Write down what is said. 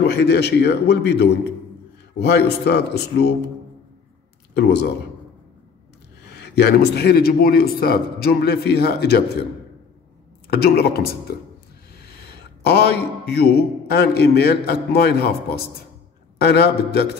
الوحيدة إيش هي؟ will be doing. وهاي أستاذ أسلوب الوزارة، يعني مستحيل يجيبوا لي أستاذ جملة فيها إجابتين. الجملة رقم 6، I you an email at 9 half past. أنا بدي أكتب.